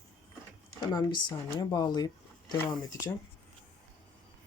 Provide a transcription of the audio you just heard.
Hemen bir saniye bağlayıp devam edeceğim.